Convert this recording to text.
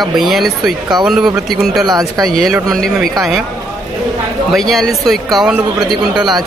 4251 रुपये प्रति क्विंटल आज का ये लोट मंडी में बिका है। 4251 रुपये प्रति क्विंटल आज।